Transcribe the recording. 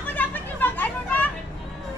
Dapat yung mag-ano na.